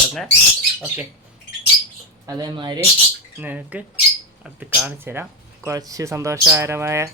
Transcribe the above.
Okay, അതേമാതിരി നിങ്ങൾക്ക് അത് കാണിച്ചു തരാം. കുറച്ച് സന്തോഷകരമായ.